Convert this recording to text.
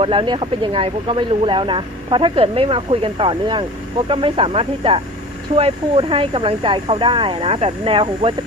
แล้วเนี่ยเขาเป็นยังไงพวกก็ไม่รู้แล้วนะ เพราะถ้าเกิดไม่มาคุยกันต่อเนื่องพวกก็ไม่สามารถที่จะช่วยพูดให้กำลังใจเขาได้นะแต่แนวของโบ๊ทจะ